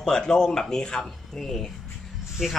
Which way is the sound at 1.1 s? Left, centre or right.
Centre.